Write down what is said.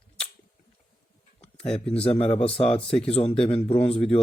Hepinize merhaba. Saat 8:10, demin bronz video.